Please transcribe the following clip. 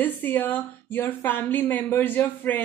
This year, your family members, your friends.